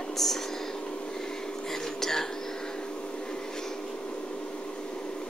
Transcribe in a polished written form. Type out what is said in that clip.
And.